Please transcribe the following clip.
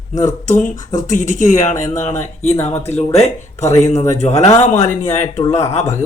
നിർത്തിയിരിക്കുകയാണ് എന്നാണ് ഈ നാമത്തിലൂടെ പറയുന്നത്. ജ്വാലാമാലിനിയായിട്ടുള്ള ആ